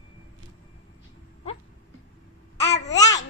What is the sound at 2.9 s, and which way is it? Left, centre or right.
Babbling, centre.